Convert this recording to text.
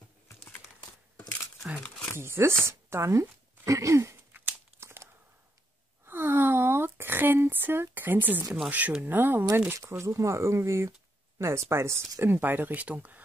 Dieses, dann. Oh, Kränze. Kränze sind immer schön, ne? Moment, ich versuche mal irgendwie. Na, ist beides in beide Richtungen.